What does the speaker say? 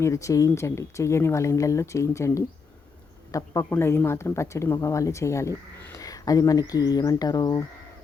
మీరు చేయించండి, చెయ్యని వాళ్ళ ఇళ్ళల్లో చేయించండి తప్పకుండా. ఇది మాత్రం పచ్చడి మగవాళ్ళు చేయాలి. అది మనకి ఏమంటారు.